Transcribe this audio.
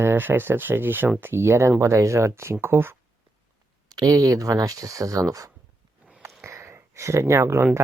661 bodajże odcinków i 12 sezonów. Średnia